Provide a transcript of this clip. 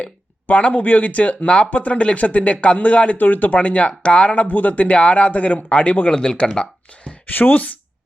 പണം ഉപയോഗിച്ച് 42 ലക്ഷത്തിന്റെ കന്നുകാലി തൊഴുത്ത് പണിഞ്ഞ കാരണഭൂതത്തിന്റെ ആരാധകരും അടിമകളും നിൽക്കണ്ട. ഷൂസ്.